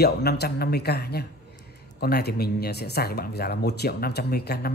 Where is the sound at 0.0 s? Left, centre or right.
Left.